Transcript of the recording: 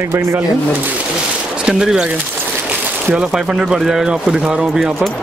एक बैग निकाल के इसके अंदर ही बैग है। ये वाला 500 पड़ जाएगा जो आपको दिखा रहा हूँ अभी यहाँ पर।